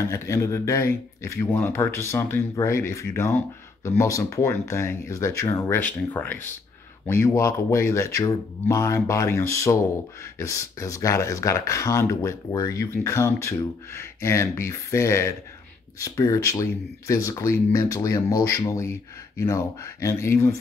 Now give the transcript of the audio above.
And at the end of the day, if you want to purchase something, great. If you don't, the most important thing is that you're enriched in Christ. When you walk away, that your mind, body, and soul has got a conduit where you can come to and be fed spiritually, physically, mentally, emotionally, and even.